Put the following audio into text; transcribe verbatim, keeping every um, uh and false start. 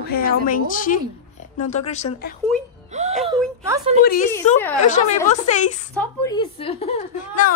Realmente não tô acreditando. É ruim. É ruim. Nossa, Por isso eu chamei vocês. Só por isso. Não,